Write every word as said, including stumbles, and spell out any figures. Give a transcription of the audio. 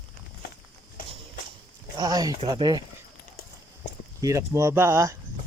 Ay, grabe. Hirap mo ba ah.